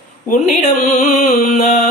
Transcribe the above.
உன்னிடம்.